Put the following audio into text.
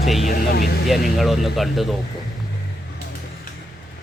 ചെയ്യുന്ന വിദ്യ നിങ്ങളൊന്ന് കണ്ടു നോക്കൂ.